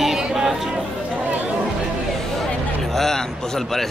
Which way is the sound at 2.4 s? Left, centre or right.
Centre.